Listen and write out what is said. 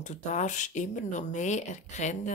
Du darfst immer noch mehr erkennen.